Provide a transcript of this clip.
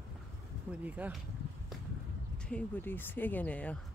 우리가 테이블이 3개네요.